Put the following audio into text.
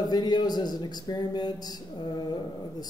Videos as an experiment, the